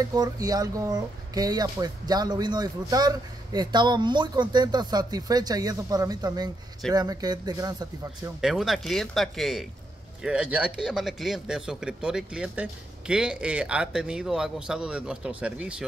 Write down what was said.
Récord y algo que ella pues ya lo vino a disfrutar. Estaba muy contenta, satisfecha, y eso para mí también, créame que es de gran satisfacción. Es una clienta que ya hay que llamarle cliente, suscriptor y cliente, que ha gozado de nuestro servicio.